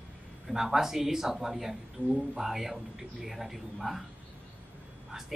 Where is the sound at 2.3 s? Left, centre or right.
Centre.